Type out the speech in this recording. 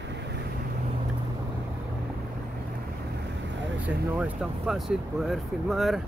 A veces no es tan fácil poder filmar.